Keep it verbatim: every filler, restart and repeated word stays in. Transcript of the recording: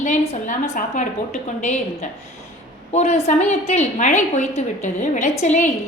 இல்லைன்னு சொல்லாமல் சாப்பாடு போட்டுக்கொண்டே இருந்தார். ஒரு சமயத்தில் மழை பொய்த்து விட்டது, விளைச்சலே இல்லை.